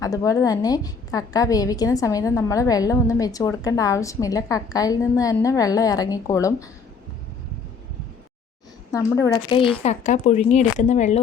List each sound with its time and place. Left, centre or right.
0.0 s a woman's voice: centre
8.9 s speech: centre; by 11.2 s left